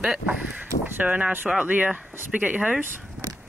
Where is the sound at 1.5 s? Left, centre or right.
Right.